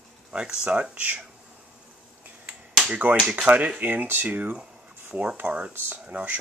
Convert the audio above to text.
Like such. You're going to cut it into four parts, and I'll show.